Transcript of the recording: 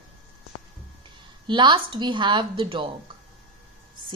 Last we have the dog.